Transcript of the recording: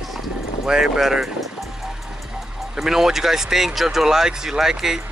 Way better. Let me know what you guys think. Drop your likes. You like it.